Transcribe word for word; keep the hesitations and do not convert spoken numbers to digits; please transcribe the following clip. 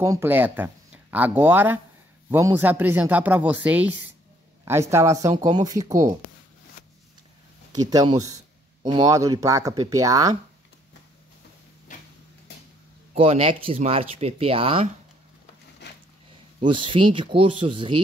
Completa. Agora vamos apresentar para vocês a instalação como ficou. Quitamos o módulo de placa P P A, Connect Smart P P A, os fim de cursos.